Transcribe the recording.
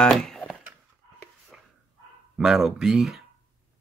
Model B.